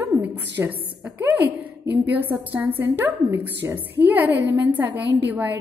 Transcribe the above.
Mixtures. Okay, impure substance into mixtures. Here elements again divided.